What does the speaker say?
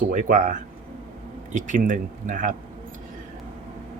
วยกว่า อีกพิมพ์หนึ่งนะครับ